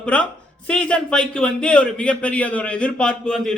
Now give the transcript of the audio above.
அப்புறம் சீசன் 5க்கு வந்து ஒரு மிகப்பெரிய ஒரு எதிர்பார்ப்பு வந்து.